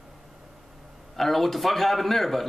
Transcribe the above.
I don't know what the fuck happened there, but